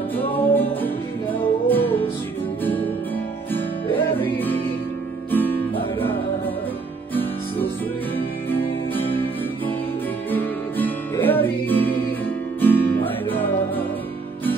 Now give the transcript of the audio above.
He knows you, Ellie, my love, so sweet. Ellie, my love.